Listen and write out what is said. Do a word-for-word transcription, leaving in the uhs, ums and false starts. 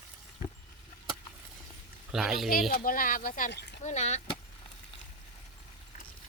หลายอีหลี เทศกับโบราณว่าซั่นมื้อนะ